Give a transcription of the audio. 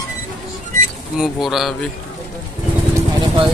Move हो रहा है अभी। अरे भाई।